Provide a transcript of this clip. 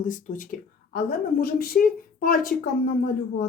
Листочки. Але ми можемо ще й пальчиком намалювати.